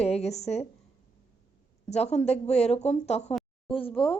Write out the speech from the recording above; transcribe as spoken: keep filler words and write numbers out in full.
হয়ে গেছে। যখন দেখবো এরকম তখন বুঝবো।